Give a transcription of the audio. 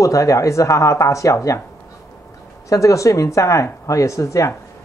不得了，一直哈哈大笑这样。像这个睡眠障碍啊，也是这样。